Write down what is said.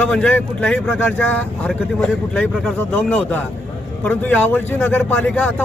म्हणजे कुठल्याही प्रकारच्या हरकतीमध्ये कुठल्याही प्रकारचा दम नव्हता, परंतु यावलची नगरपालिका आता.